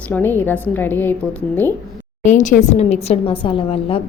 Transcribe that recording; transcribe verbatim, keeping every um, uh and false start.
లోనే ఈ రసం రెడీ అయిపోతుంది. నేను చేసిన మిక్స్డ్ మసాలా వల్ల.